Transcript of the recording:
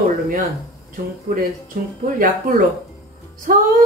오르면 중불, 약불로.